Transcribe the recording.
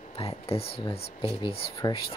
But this was baby's first